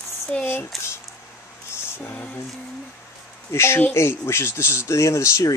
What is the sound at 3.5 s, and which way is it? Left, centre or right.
Speech, left.